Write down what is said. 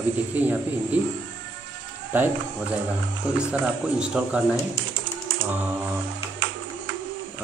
अभी देखिए यहाँ पे हिंदी टाइप हो जाएगा। तो इस तरह आपको इंस्टॉल करना है।